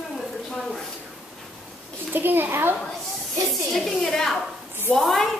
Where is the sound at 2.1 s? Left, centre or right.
Right.